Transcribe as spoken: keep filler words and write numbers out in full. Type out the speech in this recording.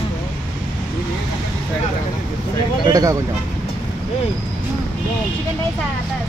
పెట్టకా కొంచెం. Chicken rice.